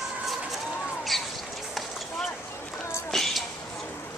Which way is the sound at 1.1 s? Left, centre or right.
Centre.